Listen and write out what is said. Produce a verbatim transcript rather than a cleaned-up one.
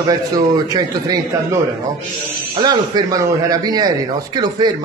Verso centotrenta all'ora, no? Allora lo fermano i carabinieri, no? Che lo fermano.